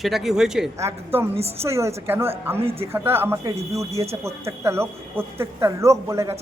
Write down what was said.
সেটা কি হয়েছে? একদম নিশ্চয়ই হয়েছে। কেন আমি যেখানটা আমাকে রিভিউ দিয়েছে প্রত্যেকটা লোক বলে গেছে।